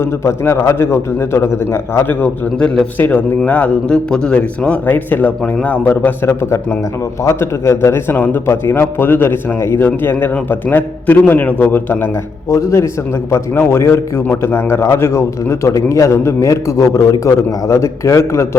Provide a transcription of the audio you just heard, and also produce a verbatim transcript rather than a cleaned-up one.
வந்து பார்த்தீங்கன்னா ராஜகோபுரத்துலேருந்து தொடங்குதுங்க. ராஜகோபுரத்துலேருந்து left side வந்தீங்கன்னா அது வந்து பொது தரிசனம். ரைட் சைடில் போனீங்கன்னா ஐம்பது ரூபாய் சிறப்பு கட்டணங்க. நம்ம பார்த்துட்டு இருக்க தரிசனம் வந்து பார்த்தீங்கன்னா பொது தரிசனங்க. இது வந்து எந்த இடம்னு பார்த்தீங்கன்னா திருமஞ்சன கோபுரத்தாண்டங்க. பொது தரிசனத்துக்கு பார்த்தீங்கன்னா ஒரே ஒரு கியூ மட்டும்தாங்க. ராஜகோபுரத்துலேருந்து தொடங்கி அது வந்து மேற்கு கோபுரம் வரைக்கும் வருங்க. அதாவது கிழக்குல.